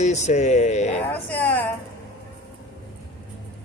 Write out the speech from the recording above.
Dice. Gracias.